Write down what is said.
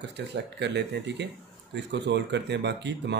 Question select कर लेते हैं, ठीक है। तो इसको सोल्व करते हैं बाकी तमाम।